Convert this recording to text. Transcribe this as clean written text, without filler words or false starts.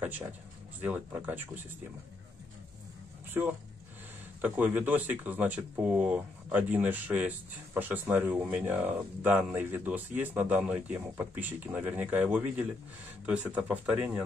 Качать, сделать прокачку системы. Все. Такой видосик, значит, по 1.6, по шестнарю у меня данный видос есть на данную тему. Подписчики наверняка его видели. То есть это повторение.